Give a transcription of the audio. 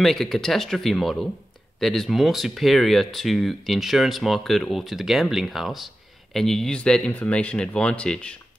Make a catastrophe model that is more superior to the insurance market or to the gambling house, and you use that information advantage.